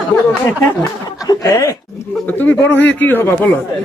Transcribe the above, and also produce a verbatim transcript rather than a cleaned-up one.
তুমি বড় হয়ে কি হবা বলো?